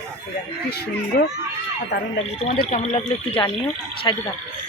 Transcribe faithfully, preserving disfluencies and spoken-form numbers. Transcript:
এই দেখো কি সুন্দর আর দারুণ লাগছে। তোমাদের কেমন লাগলো একটু জানিও। সাইডে দাও।